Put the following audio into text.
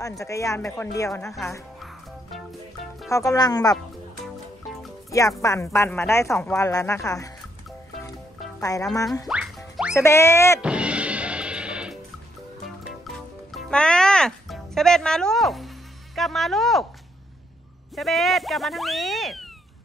ปั่นจักรยานไปคนเดียวนะคะ เขากำลังแบบ อยากปั่นปั่นมาได้2 วันแล้วนะคะ ไปแล้วมั้ง เชเบต มาเชเบตมาลูก กลับมาลูก เชเบตกลับมาทางนี้